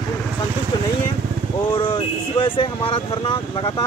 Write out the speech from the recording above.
संतुष्ट नहीं है और इसी वजह से हमारा धरना लगातार।